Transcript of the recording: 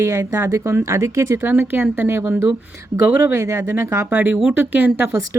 ಆಯಿತಾ? ಅದಕ್ಕೆ ಚಿತ್ರಾನ್ನಕ್ಕೆ ಅಂತಲೇ ಒಂದು ಗೌರವ ಇದೆ, ಅದನ್ನು ಕಾಪಾಡಿ. ಊಟಕ್ಕೆ ಅಂತ ಫಸ್ಟು.